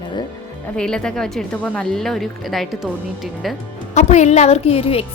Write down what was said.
വെയിലത്തൊക്കെ വെച്ചെടുത്തപ്പോൾ നല്ലൊരു ഇതായിട്ട് തോന്നിയിട്ടുണ്ട്. അപ്പോൾ എല്ലാവർക്കും ഈ ഒരു